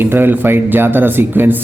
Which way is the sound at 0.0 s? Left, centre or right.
Right.